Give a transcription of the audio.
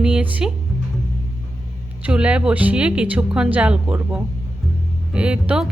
নিয়েছি। চুলায় বসিয়ে কিছুক্ষণ জাল করব। এই তো।